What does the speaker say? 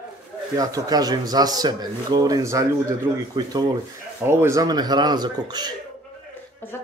Ja to kažem za sebe, ne govorim za ljude drugi koji to voli. Ali ovo je za mene hrana za kokoši. Pa za